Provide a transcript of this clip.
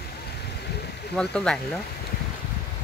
Molto bello.